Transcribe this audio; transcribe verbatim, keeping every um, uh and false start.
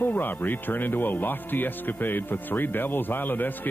Robbery turn into a lofty escapade for three Devil's Island escapes.